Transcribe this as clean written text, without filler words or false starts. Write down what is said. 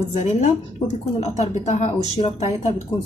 الموتزاريلا، وبيكون القطر بتاعها أو الشيره بتاعتها بتكون.